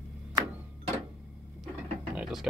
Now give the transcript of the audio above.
I just